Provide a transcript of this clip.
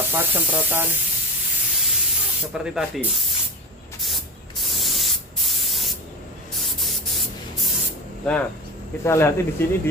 Dapat semprotan seperti tadi. Nah, kita lihat di sini.